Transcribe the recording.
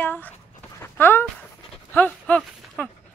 हाँ हाँ हाँ हाँ।